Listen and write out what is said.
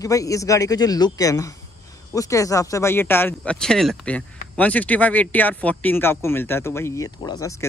कि भाई इस गाड़ी का जो लुक है ना उसके हिसाब से भाई ये टायर अच्छे नहीं लगते हैं। 165 80 R14 का आपको मिलता है, तो भाई ये थोड़ा सा।